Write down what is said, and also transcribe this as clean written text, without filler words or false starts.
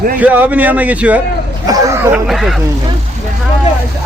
Şu abinin yanına geçiver.